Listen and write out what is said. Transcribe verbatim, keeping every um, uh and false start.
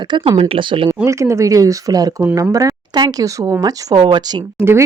கமெண்ட்ல சொல்லுங்க. உங்களுக்கு இந்த வீடியோ யூஸ்ஃபுல்லாக இருக்கும்னு நம்புறேன். Thank you so much for watching. இந்த.